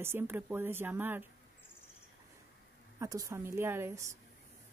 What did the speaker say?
Siempre puedes llamar a tus familiares.